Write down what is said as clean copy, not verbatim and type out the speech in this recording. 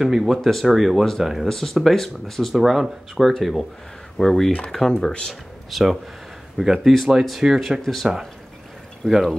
Me what this area was down here. This is the basement. This is the round square table where we converse. So we got these lights here. Check this out. We got a